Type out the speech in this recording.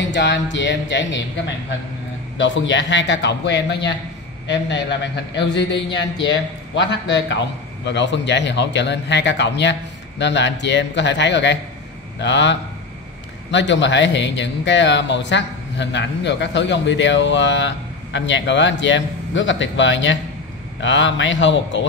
Cho anh chị em trải nghiệm cái màn hình độ phân giải 2K cộng của em đó nha. Em này là màn hình LGD nha anh chị em, Quad HD cộng và độ phân giải thì hỗ trợ lên 2K cộng nha. Nên là anh chị em có thể thấy rồi đây. Đó. Nói chung là thể hiện những cái màu sắc, hình ảnh rồi các thứ trong video âm nhạc rồi đó anh chị em, rất là tuyệt vời nha. Đó, máy hơn một củ.